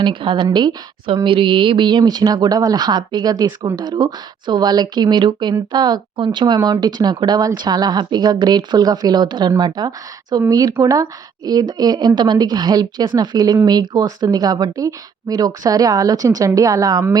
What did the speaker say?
అని కాదండి. సో మీరు ఏ బియ్యం ఇచ్చినా కూడా వాళ్ళు హ్యాపీగా తీసుకుంటారు. సో వాళ్ళకి మీరు ఎంత కొంచెం అమౌంట్ ఇచ్చినా కూడా వాళ్ళు చాలా హ్యాపీగా, గ్రేట్ఫుల్గా ఫీల్ అవుతారనమాట. సో మీరు కూడా ఎంతమందికి హెల్ప్ చేసిన ఫీలింగ్ మీకు వస్తుంది కాబట్టి మీరు ఒకసారి ఆలోచించండి. అలా అమ్మే.